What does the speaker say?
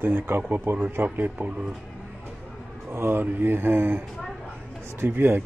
ये काकवा powder, chocolate powder, और ये हैं स्टीविया है।